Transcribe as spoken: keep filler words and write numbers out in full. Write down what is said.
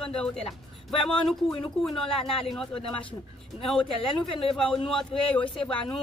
Dans l'hôtel là. Vraiment, nous courons, nous courons, nous là, nous allons entrer dans la machine. Dans l'hôtel. Là, nous venons devant, nous entrer, yo recevoir nous.